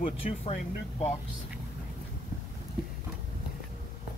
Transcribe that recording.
A two-frame nuc box.